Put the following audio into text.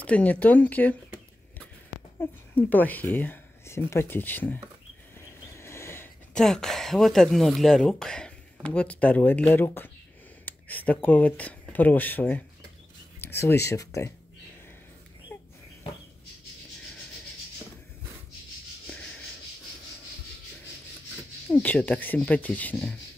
Это не тонкие, неплохие, симпатичные. Так, вот одно для рук, вот второе для рук с такой вот прошлой, с вышивкой. Ничего, так симпатичное.